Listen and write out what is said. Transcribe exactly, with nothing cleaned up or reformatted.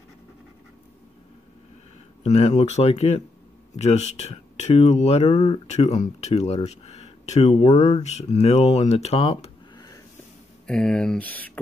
And that looks like it. Just two letter, two, um, two letters, two words, nil in the top, and